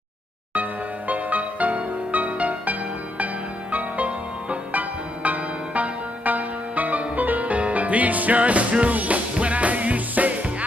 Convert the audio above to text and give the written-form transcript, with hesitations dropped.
Be sure it's true when I you say.